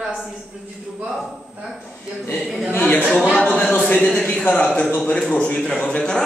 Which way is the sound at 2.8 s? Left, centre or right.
Left.